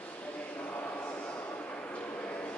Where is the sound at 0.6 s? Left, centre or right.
Left.